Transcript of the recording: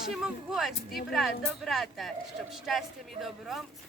В гості брат до брата, щоб щастям і добром.